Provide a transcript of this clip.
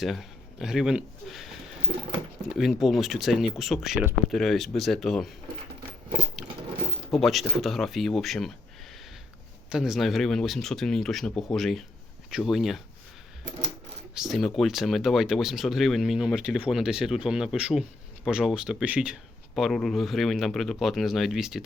Гривень. Він повністю цельний кусок, ще раз повторяюсь, без этого. Побачите фотографії, в общем. Та не знаю, гривень 800 він мені точно похожий. Чого й ні. З цими кольцями. Давайте 800 гривень, мій номер телефона десь я тут вам напишу. Пожалуйста, пишіть. Пару гривень там предоплати, не знаю, 200.